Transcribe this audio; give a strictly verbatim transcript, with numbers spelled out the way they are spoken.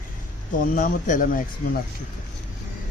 ഒന്നാമത്തെ ഇല മാക്സിമം നട്ടിരിക്കുക.